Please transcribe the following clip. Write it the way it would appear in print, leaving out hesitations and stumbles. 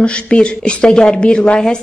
61+1 layihəsi.